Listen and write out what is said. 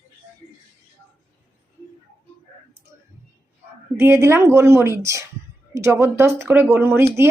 দিয়ে দিলাম গোলমরিচ, জবরদস্ত করে গোলমরিচ দিয়ে।